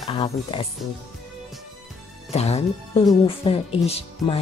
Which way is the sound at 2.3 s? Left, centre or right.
Centre.